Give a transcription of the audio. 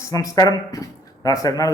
നമസ്കാരം, ദാസേട്ടനാണ്.